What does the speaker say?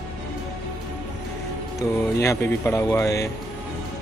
तो यहाँ पे भी पड़ा हुआ है।